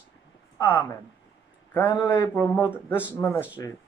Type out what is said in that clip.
Amen. Kindly promote this ministry.